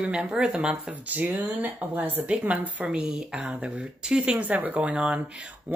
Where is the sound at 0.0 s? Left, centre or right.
Right.